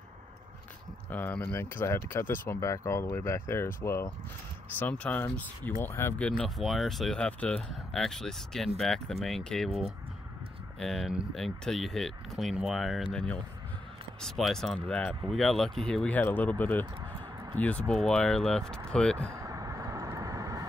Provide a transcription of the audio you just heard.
And then because I had to cut this one back all the way back there as well. Sometimes you won't have good enough wire, so you'll have to actually skin back the main cable and until you hit clean wire, and then you'll splice onto that. But we got lucky here. We had a little bit of usable wire left put.